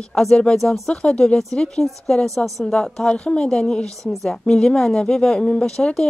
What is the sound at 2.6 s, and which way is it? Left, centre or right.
Speech, centre.